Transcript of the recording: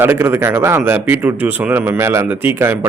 தடுக்கிறதுக்காக தான் அந்த பீட்ரூட் ஜூஸ் வந்து நம்ம மேலே அந்த தீக்காயம்.